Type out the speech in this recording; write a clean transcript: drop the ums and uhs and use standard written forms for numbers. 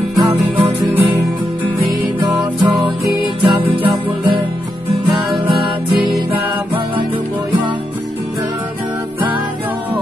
(no speech)